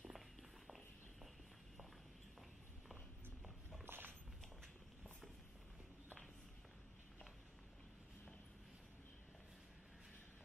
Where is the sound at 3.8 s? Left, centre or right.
Right.